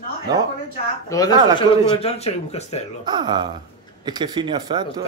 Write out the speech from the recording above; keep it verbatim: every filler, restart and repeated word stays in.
No, è la collegiata. Ah, la Dove adesso c'è la collegiata. Collegiata c'è un castello. Ah, e che fine ha fatto?